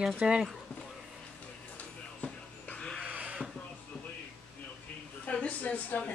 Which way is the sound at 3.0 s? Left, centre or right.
Right.